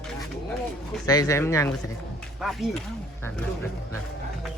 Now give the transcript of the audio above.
ใส่ใส่มันยังไปใส่ มาพี่ นั่นนั่นนั่นนั่น